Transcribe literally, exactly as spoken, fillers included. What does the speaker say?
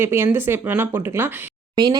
இப்போ எந்த ஷேப் வேணால் போட்டுக்கலாம். மெயினாக.